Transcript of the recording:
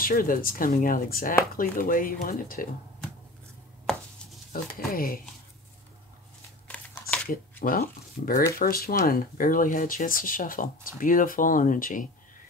Sure that it's coming out exactly the way you want it to. Okay. Let's get, well, very first one. Barely had a chance to shuffle. It's beautiful energy.